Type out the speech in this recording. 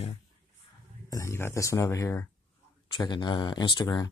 And then you got this one over here checking Instagram.